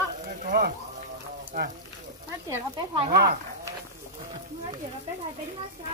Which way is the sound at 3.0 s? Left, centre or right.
Right.